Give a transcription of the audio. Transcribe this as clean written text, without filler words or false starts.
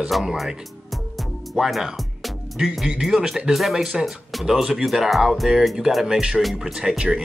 I'm like, why now? Do you understand? Does that make sense? For those of you that are out there, you got to make sure you protect your